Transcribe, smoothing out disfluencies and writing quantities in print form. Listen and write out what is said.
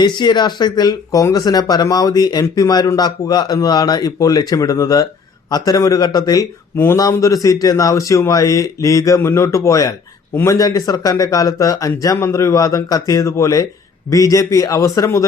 ദേശീയ രാഷ്ട്രീയത്തിൽ കോൺഗ്രസിന് പരമാവധി എംപിമാരുണ്ടാക്കുക എന്നതാണ് ഇപ്പോൾ ലക്ഷ്യമിടുന്നത്. അത്തരമൊരു ഘട്ടത്തിൽ മൂന്നാമതൊരു സീറ്റ് എന്ന ആവശ്യവുമായി ലീഗ് മുന്നോട്ടു പോയാൽ ഉമ്മൻചാണ്ടി സർക്കാരിന്റെ കാലത്ത് അഞ്ചാം മന്ത്രി വിവാദം കത്തിയതുപോലെ ബിജെപി അവസരം.